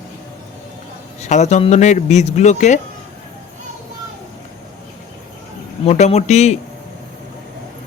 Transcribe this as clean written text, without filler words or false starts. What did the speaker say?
সাদা চন্দনের বীজগুলোকে মোটামুটি।